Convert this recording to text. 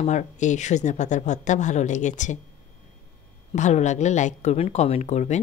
আমার এই সজনে পাতার ভর্তা ভালো লেগেছে। ভালো লাগলে লাইক করবেন, কমেন্ট করবেন।